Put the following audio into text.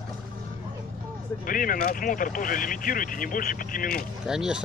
Время на осмотр тоже лимитируйте, не больше 5 минут. Конечно.